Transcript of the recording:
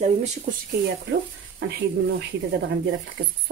ماشي كلشي كياكلوه، غنحيد منه وحيده دابا غنديرها في الكسكسو.